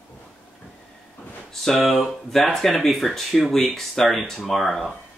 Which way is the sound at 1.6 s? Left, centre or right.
Centre.